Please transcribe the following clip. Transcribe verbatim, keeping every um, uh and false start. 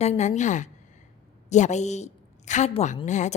ดังนั้นค่ะ อย่าไปคาดหวังนะคะ